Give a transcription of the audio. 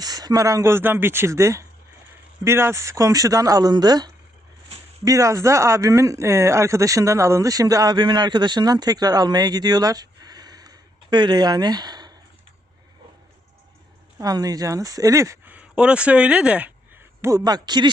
Marangozdan biçildi. Biraz komşudan alındı. Biraz da abimin arkadaşından alındı. Şimdi abimin arkadaşından tekrar almaya gidiyorlar. Böyle yani. Anlayacağınız. Elif, orası öyle de. Bu bak kiriş.